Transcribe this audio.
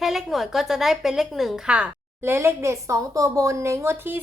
ค่เลขหน่วยก็จะได้เป็นเลข1ค่ะ และเลขเด็ด 2 ตัวบนในงวดที่